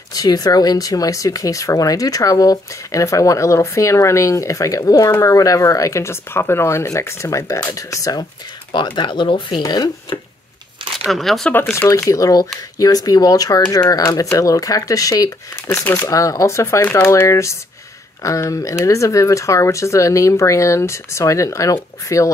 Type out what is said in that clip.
To throw into my suitcase for when I do travel. And if I want a little fan running, if I get warm or whatever, I can just pop it on next to my bed. So bought that little fan. I also bought this really cute little USB wall charger. It's a little cactus shape. This was also $5. And it is a Vivitar, which is a name brand, so I don't feel